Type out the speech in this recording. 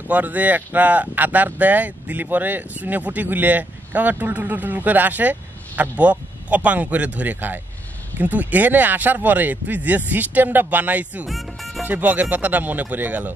কর যে একটা আদার দেয়, দিলি পরে চুনে ফুটি গুলে কেমন টুল টুল টুল টুল করে আসে আর বক কপাং করে ধরে খায়। কিন্তু এখানে আসার পরে তুই যে সিস্টেমটা বানাইছু সে বকের কথাটা মনে পড়ে গেল।